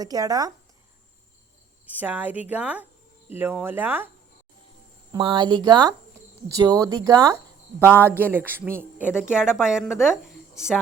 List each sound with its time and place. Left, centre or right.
0.0 s speech: centre
2.0 s speech: centre
5.1 s speech: right; by 10.8 s centre